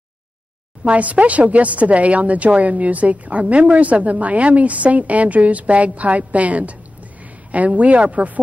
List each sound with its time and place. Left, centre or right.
0.8 s speech: right